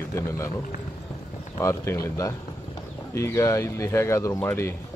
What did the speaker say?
ಇದ್ದೇನೆ ನಾನು 6 ತಿಂಗಳಿಂದ. ಈಗ ಇಲ್ಲಿ ಹೇಗಾದರೂ ಮಾಡಿ.